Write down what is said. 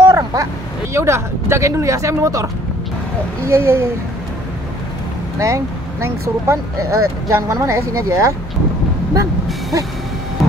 Orang, Pak. Ya udah, jagain dulu ya, saya ambil motor. Iya. Neng, kesurupan, jangan kemana-mana ya, sini aja ya. Bang.